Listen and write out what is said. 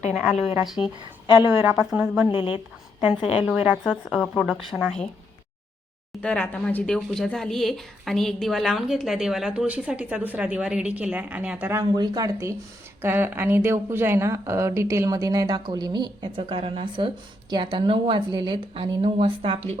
ॲलोवेरापासूनच बनलेले आहेत, त्यांचं ॲलोवेराचंच प्रोडक्शन आहे. तर आता माझी देवपूजा झाली आहे आणि एक दिवा लावून घेतला आहे देवाला, तुळशीसाठीचा दुसरा दिवा रेडी केला आहे आणि आता रांगोळी काढते का. आणि देवपूजा आहे ना डिटेलमध्ये नाही दाखवली मी, याचं कारण असं की आता 9 वाजलेले आहेत आणि 9 वाजता आपली.